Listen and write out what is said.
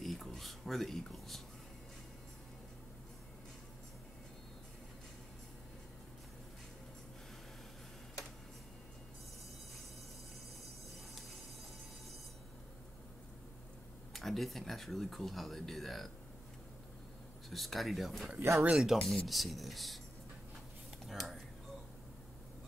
Eagles. Where are the Eagles? I do think that's really cool how they do that. So Scotty Del Prep. Y'all really don't need to see this. Alright.